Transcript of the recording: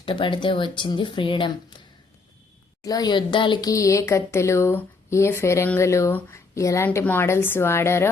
కష్టపడితే వచ్చింది ఫ్రీడమ్. లో యుద్ధాలకి ఏ కత్తులు, ఏ ఫిరంగులు, ఎలాంటి మోడల్స్ వాడారో.